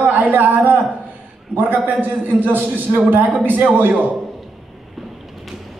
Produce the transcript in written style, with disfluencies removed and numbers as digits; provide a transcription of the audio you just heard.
अहिले आएर गोर्खा पेन्सन इन्जस्टिसले उठाएको विषय हो यो।